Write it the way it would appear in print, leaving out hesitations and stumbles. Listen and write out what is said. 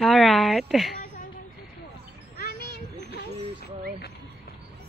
All right. I mean,